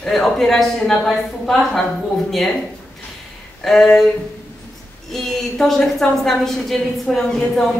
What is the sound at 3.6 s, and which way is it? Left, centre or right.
Speech, centre.